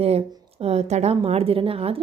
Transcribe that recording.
ತಡ ಮಾಡ್ದಿರನೇ. ಆದರೆ.